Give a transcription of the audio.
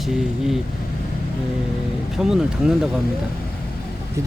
이 표문을 닦는다고 합니다.